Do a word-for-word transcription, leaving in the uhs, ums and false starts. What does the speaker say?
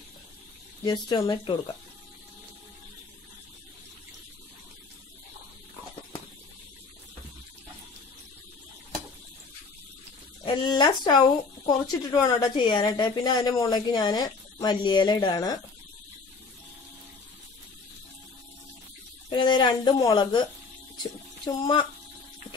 Just ഒന്ന് ഇട്ട് കൊടുക്കാം. എല്ലാ സ്റ്റൗ കുറച്ചിട്ടിട്ട് വേണം കേട്ടോ ചെയ്യാനായിട്ട്. പിന്നെ അതിന്റെ മുകളിലേക്ക് ഞാൻ മല്ലിയില ഇടാണ്. പിന്നെ രണ്ട് മുളക് ചുമ്മാ.